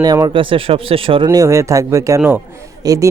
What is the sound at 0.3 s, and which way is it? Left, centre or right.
Speech, right.